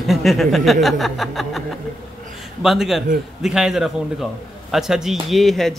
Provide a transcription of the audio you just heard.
बंद कर, दिखाएं ज़रा, फ़ोन दिखाओ। अच्छा जी, ये है।